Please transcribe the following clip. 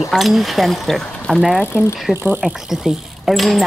Uncensored American Triple Ecstasy every night.